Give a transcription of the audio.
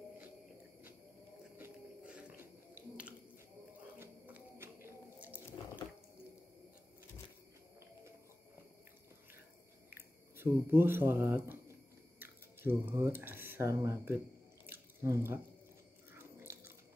Subuh sholat, zuhur, asar, maghrib enggak.